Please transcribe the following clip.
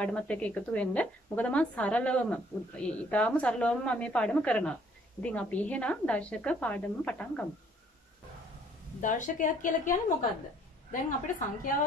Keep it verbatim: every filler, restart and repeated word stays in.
පාඩමත් එක්ක එකතු වෙන්න. මොකද මම සරලවම, ඉතාම සරලවම මම මේ පාඩම කරනවා. ඉතින් අපි එහෙනම් දර්ශක පාඩම පටන් ගමු. දර්ශකයක් කියලා කියන්නේ මොකද්ද? දැන් අපිට සංඛ්‍යාවක්.